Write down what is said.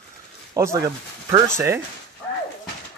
Oh, it's like a purse, eh?